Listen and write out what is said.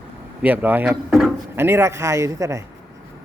เรียบร้อยครับ อันนี้ราคาอยู่ที่เท่าไหร่?